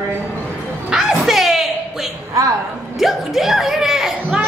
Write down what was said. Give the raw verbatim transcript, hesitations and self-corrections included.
I said, wait. Oh. Do, do you hear that? Like.